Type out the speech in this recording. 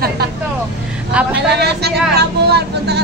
Dito. Kailangan sa Bravo 1, punta ka.